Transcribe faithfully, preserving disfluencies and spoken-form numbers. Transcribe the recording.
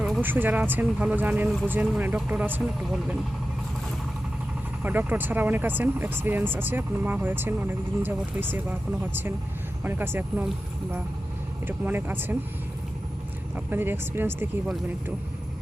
অবশ্যই যারা আছেন, ভালো জানেন, বুঝেন, মানে ডক্টর আছেন, একটু বলবেন। বা ডক্টর ছাড়া অনেক আছেন, এক্সপিরিয়েন্স আছে, আপনার মা হয়েছেন, অনেক দিন যাবৎ হয়েছে বা এখনও হচ্ছেন, অনেক আছে এখনও বা এরকম অনেক আছেন। আপনাদের এক্সপিরিয়েন্স থেকে কী বলবেন একটু।